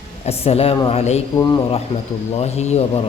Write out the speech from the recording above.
আসসালামু আলাইকুম রহমতুল্লাহি।